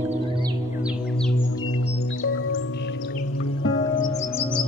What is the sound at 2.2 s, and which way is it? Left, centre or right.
Music, left.